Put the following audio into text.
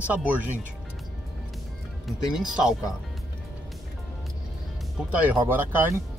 Sabor, gente. Não tem nem sal, cara. Puta erro. Agora a carne.